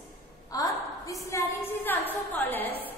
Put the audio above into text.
Or this larynx is also called as